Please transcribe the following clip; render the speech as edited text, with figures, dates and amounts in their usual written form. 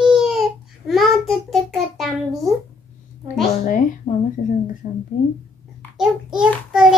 Mau tutup ke samping? Boleh, Mama susun ke samping. Yuk, yuk, boleh.